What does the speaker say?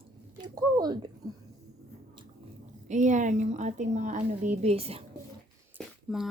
You're cold. Ayan, yung ating mga ano, bibis. Mga